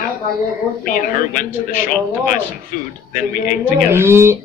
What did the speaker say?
Me and her went to the shop to buy some food, then we ate together. Me.